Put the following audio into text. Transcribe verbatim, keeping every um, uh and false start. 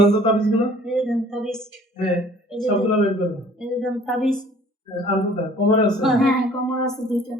তাবিজগুলো? এই যে দেন তাবিজ। হ্যাঁ, এই যে সবগুলো বের করো। এই যে দেন তাবিজ। হ্যাঁ, আর কোথায়? কোমরে আছে? হ্যাঁ, কোমর আছে দুইটা।